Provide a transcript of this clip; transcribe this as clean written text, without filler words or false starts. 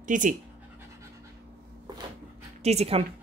Deezy. Deezy, come.